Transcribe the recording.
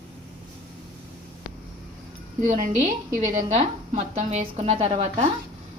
ఇదిగోనండి, ఈ విధంగా మొత్తం వేసుకున్న తర్వాత.